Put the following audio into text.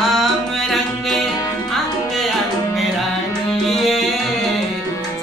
रंगे अंग अंग रंगिए।